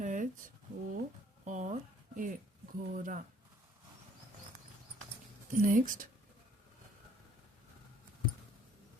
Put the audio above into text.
Ghora, Ghora. Next.